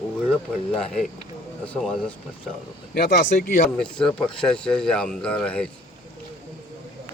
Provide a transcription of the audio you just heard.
उघडं पडलं आहे, असं माझा स्पष्ट आरोप आहे. नाही, आता असं आहे की ह्या मित्र पक्षाचे जे आमदार आहेत.